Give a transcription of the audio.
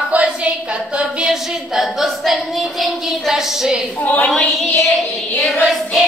Хозяйка то бежит, да до стальны деньги тащи. Ой, ели и раздели.